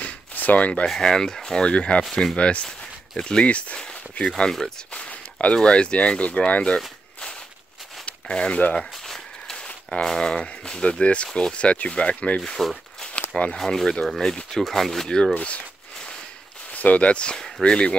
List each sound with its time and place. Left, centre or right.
0.0 s a sound: left
0.8 s speech: centre
4.5 s speech: centre
4.9 s speech: left
8.0 s speech: left
9.0 s a sound: centre
10.0 s speech: centre
12.4 s speech: centre
15.3 s a sound: left
16.7 s speech: left